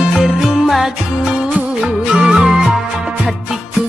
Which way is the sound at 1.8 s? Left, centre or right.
Right.